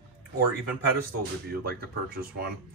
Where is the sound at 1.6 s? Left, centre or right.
Right.